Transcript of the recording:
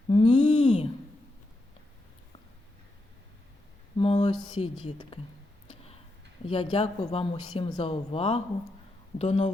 Ні. Молодці, дітки. Я дякую вам усім за увагу. До нових.